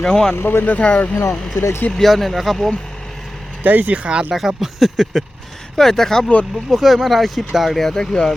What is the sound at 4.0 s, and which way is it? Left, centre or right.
Speech, right.